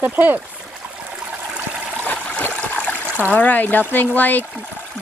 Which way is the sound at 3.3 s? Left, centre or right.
Left.